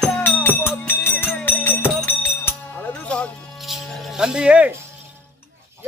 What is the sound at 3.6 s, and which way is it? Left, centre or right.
Music, centre.